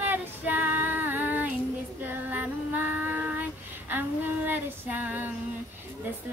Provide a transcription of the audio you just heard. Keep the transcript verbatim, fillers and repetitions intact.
Let it shine, this little light of mine. I'm gonna let it shine. This.